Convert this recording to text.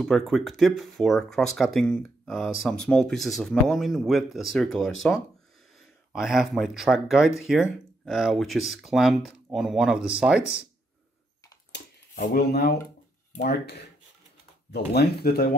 Super quick tip for crosscutting some small pieces of melamine with a circular saw. I have my track guide here, which is clamped on one of the sides. I will now mark the length that I